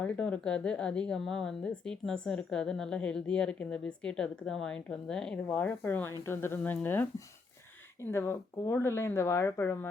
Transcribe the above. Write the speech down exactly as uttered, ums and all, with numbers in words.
சால்ட்டும் இருக்காது, அதிகமாக வந்து ஸ்வீட்னஸும் இருக்காது, நல்லா ஹெல்த்தியாக இருக்குது இந்த பிஸ்கெட். அதுக்கு தான் வாங்கிட்டு வந்தேன். இது வாழைப்பழம் வாங்கிட்டு வந்திருந்தேங்க. இந்த கோல்டில் இந்த வாழைப்பழம்.